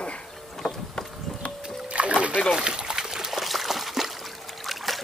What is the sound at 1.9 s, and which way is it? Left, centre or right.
Splash, right.